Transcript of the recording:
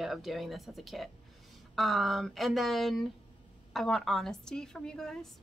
Of doing this as a kit. And then I want honesty from you guys.